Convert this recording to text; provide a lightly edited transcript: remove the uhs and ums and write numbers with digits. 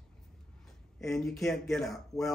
And you can't get up. Well,